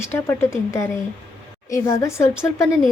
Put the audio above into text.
ಇಷ್ಟಪಟ್ಟು ತಿಂತಾರೆ. ಇವಾಗ ಸ್ವಲ್ಪ ಸ್ವಲ್ಪನೇ.